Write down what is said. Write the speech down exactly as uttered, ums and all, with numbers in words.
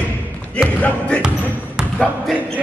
Yeah, double digits, nigga. Double digits.